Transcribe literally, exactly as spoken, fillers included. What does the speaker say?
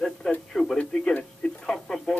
That's, that's true, but it, again, it's, it's tough from both.